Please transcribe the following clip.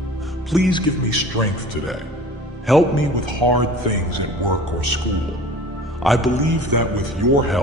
Please give me strength today. Help me with hard things at work or school. I believe that with your help,